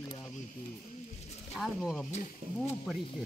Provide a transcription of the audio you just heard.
Albo bu pari.